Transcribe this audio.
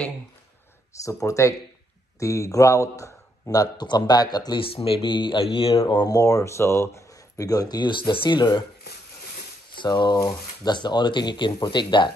To protect the grout not to come back at least maybe a year or more. So we're going to use the sealer. So that's the only thing you can protect that.